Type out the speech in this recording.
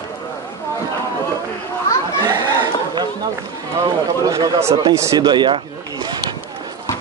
Essa tem sido aí a